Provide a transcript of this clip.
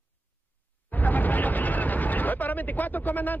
Voy para 24, comandante.